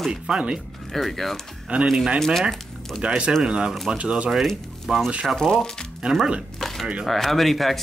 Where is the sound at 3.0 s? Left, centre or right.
Right.